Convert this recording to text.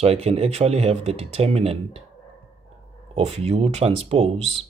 So I can actually have the determinant of U transpose.